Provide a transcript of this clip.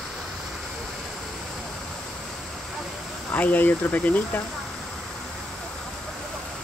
Ahí hay otro pequeñito.